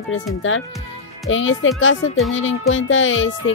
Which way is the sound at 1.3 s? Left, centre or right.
Left.